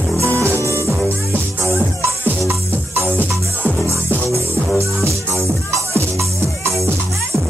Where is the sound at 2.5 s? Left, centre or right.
Right.